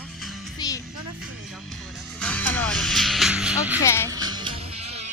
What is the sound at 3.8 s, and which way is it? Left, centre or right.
Speech, centre.